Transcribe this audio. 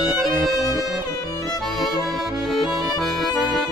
(no speech)